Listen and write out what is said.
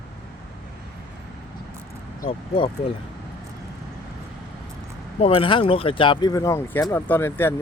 ครอบครัวเพิ่นล่ะ บ่แม่นฮังนกกระจาบนี่พี่น้อง แขนอ่อนตอนแต้น